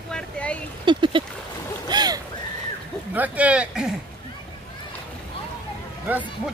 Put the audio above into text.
Fuerte ahí. No es que no es mucho.